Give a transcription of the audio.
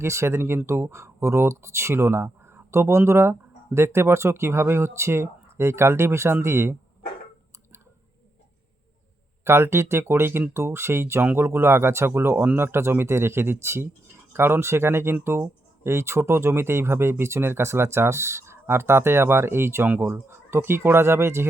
সেদিন কিন্তু রোদ ছিল না। তো বন্ধুরা দেখতে পাচ্ছ কিভাবে হচ্ছে এই কাল্টিভেশন দিয়ে কালটিতে করে কিন্তু সেই জঙ্গলগুলো আগাছাগুলো অন্য একটা জমিতে রেখে দিচ্ছি, কারণ সেখানে কিন্তু এই ছোট জমিতে এইভাবে বিচুনের কাঁচলা চাষ, আর তাতে আবার এই জঙ্গল। তো কি করা যাবে, যেহেতু।